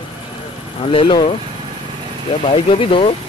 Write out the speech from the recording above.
हाँ ले लो या भाई को भी दो।